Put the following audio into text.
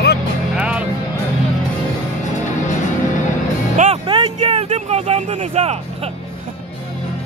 Bak ben geldim kazandınız ha.